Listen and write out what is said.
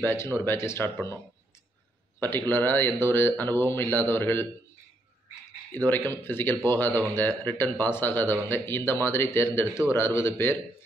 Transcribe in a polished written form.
பேட்ச்னு ஒரு பேட்சை ஸ்டார்ட் பண்ணோம். பர்டிகுலராக எந்த ஒரு அனுபவமும் இல்லாதவர்கள், இது வரைக்கும் ஃபிசிக்கல் போகாதவங்க, ரிட்டன் பாஸ் ஆகாதவங்க, இந்த மாதிரி தேர்ந்தெடுத்து ஒரு 60 பேர்.